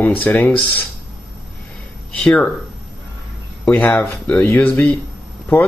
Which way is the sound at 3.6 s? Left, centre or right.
Centre.